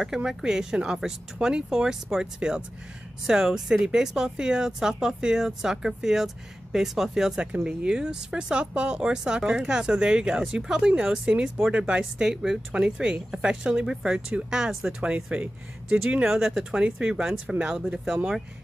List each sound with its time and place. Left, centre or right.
0.0 s speech: centre
16.3 s speech: centre